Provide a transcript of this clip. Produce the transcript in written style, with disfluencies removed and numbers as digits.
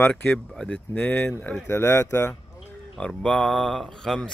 مركب، ادي 2، ادي 3، 4، 5.